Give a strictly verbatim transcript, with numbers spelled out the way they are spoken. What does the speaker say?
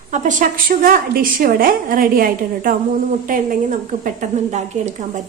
അപ്പൊ ഷക്ഷുക ഡിഷ് ഇവിടെ റെഡി ആയിട്ടുണ്ട് കേട്ടോ. മൂന്ന് മുട്ട ഉണ്ടെങ്കിൽ നമുക്ക് പെട്ടെന്ന് ഉണ്ടാക്കിയെടുക്കാൻ പറ്റും.